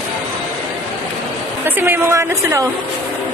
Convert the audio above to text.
Kasi may mga ano sila, oh.